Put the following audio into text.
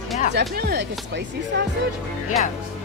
Yeah. Definitely like a spicy sausage. Yeah.